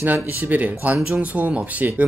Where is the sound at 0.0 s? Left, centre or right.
Right.